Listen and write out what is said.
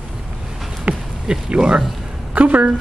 You are. Cooper.